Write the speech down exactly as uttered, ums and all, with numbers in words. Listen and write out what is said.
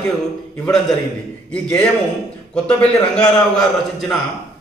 ఇవ్వడం జరిగింది. ఈ గేయము కొత్తపల్లి రంగారావు గారు రచించిన.